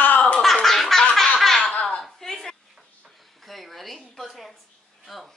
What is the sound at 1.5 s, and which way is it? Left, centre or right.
Laughter, centre.